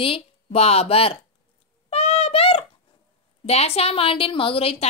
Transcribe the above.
பாபர். பாபர். டேஷாம் ஆண்டில் மதுரை.